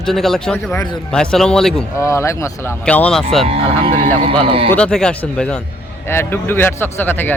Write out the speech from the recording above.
জন্য কালেকশন। ভাই আসসালামু আলাইকুম। ওয়ালাইকুম আসসালাম। কেমন আছেন? আলহামদুলিল্লাহ খুব ভালো। কোথা থেকে আসছেন ভাইজান? ডুগডুগি হাট চকচকা থেকে।